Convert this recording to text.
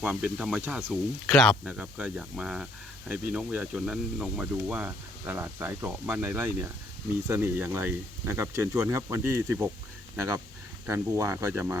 ความเป็นธรรมชาติสูง ครับ นะครับ ก็อยากมาให้พี่น้องประชาชนนั้นลองมาดูว่าตลาดสายเกราะบ้านในไร่เนี่ยมีเสน่ห์อย่างไรนะครับ เชิญชวนครับวันที่ 16 นะครับท่านผู้ว่าก็จะมา